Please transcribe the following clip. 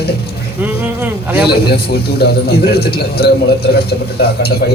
അറിയാൻ പറ്റും. എഫേർട്ട് വിടാതെ നമ്മൾ എത്ര കഷ്ടപ്പെട്ടിട്ട് ആക്കേണ്ട.